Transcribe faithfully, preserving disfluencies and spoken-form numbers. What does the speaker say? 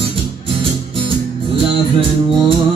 Love and war.